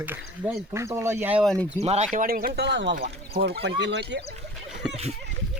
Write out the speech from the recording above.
ભાઈ, કંટોલા આવ્યા નથી. મારા ખેવાડીમાં કંટોલા જ વાવવા 4 કિલો છે.